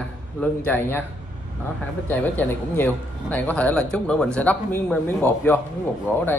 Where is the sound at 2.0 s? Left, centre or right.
Centre.